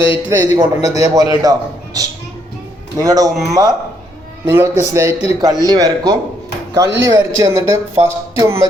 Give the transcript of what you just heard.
സ്ലേറ്റിൽ എഴുതി കൊണ്ടുവരേണ്ടത് ഇതേപോലെ കേട്ടോ. നിങ്ങളുടെ ഉമ്മ നിങ്ങൾക്ക് സ്ലേറ്റിൽ കള്ളി വരക്കും. കള്ളി വരച്ച് തന്നിട്ട് ഫസ്റ്റ് ഉമ്മ.